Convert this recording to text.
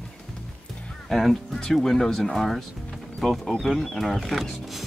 And the two windows in ours both open and are fixed.